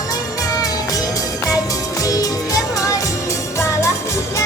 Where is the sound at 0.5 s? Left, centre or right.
Left.